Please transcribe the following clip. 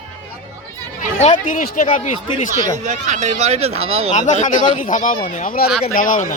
হ্যাঁ, 30 টাকা পিস, 30 টাকা। খাটের বাড়িতে ধাবা। আমরা খাটের বাড়িতে ধাবা মনে, আমরা আর এখানে ধাবাবো না।